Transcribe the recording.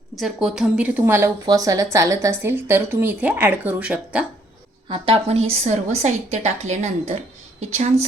जर कोथिंबीर तुम्हाला उपवासाला चालत असेल तर तुम्ही इथे ॲड करू शकता. आता आपण हे सर्व साहित्य टाकल्यानंतर हे छान.